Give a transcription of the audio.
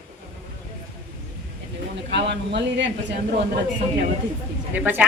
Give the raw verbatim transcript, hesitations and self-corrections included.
એટલે એને ખાવાનું મળી રહે ને પછી અંદરો અંદર જ સંખ્યા વધી જાય. એટલે પછી.